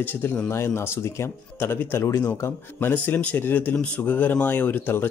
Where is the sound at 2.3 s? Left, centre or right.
Left.